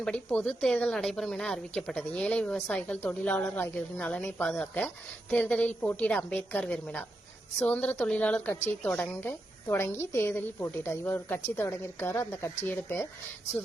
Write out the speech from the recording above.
படி பொது தேர்தல் நடைபெறும் என அறிவிக்கப்பட்டது. ஏழை விவசாயிகள், தொழிலாளர் ஆகியோரின் நலனை பாதுகாக்க தேர்தலில் போட்டியிட அம்பேத்கர் விரும்பினார். சுதந்திர தொழிலாளர் கட்சியை தொடங்கி தேர்தலில் போட்டியிட்டார். இவர் ஒரு கட்சி தொடங்கியிருக்காரு. அந்த கட்சியோட பேர்.